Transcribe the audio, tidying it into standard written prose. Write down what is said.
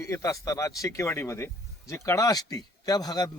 येत असताना शेकेवाडीमध्ये जे कडाष्टी त्या भागात.